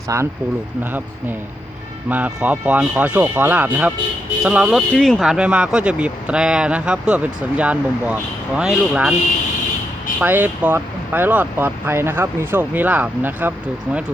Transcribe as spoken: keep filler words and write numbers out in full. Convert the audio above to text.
ศาลปู่หลุบนะครับนี่ มาขอพรขอโชคขอลาภนะครับสำหรับรถที่วิ่งผ่านไปมาก็จะบีบแตรนะครับ เพื่อเป็นสัญญาณบ่งบอก ขอให้ลูกหลาน ไปปลอดไปรอดปลอดภัยนะครับ มีโชคมีลาภนะครับ ถูกหวยถูก